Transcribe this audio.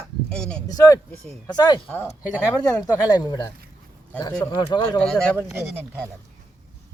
এই যে নেন। দিছুন? দিছি। হাসাই। হ্যাঁ। এই যে খাবার দিলেন তো খাইলাম আমি বেটা। সকাল সকাল সকাল খাবার। এই যে নেন, খাইলাম।